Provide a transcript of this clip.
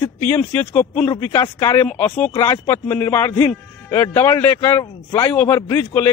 PMCH को पुनर्विकास कार्य में अशोक राजपथ में निर्माणाधीन double decker flyover bridge को।